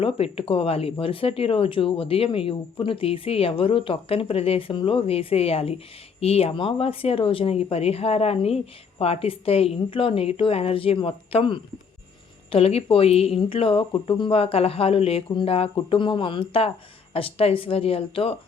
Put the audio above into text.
పెట్టుకోవాలి. మరుసటి రోజు ఉదయం ఈ ఉప్పును తీసి ఎవరూ తొక్కని ప్రదేశంలో వేసేయాలి. ఈ అమావాస్య రోజున ఈ పరిహారాన్ని పాటిస్తే ఇంట్లో నెగిటివ్ ఎనర్జీ మొత్తం తొలగిపోయి ఇంట్లో కుటుంబ కలహాలు లేకుండా కుటుంబం అంతా అష్టైశ్వర్యాలతో.